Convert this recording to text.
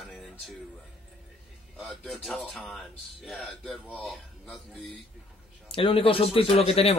Into tough times. Yeah, dead wall. Nothing to eat. El único subtítulo que tenemos.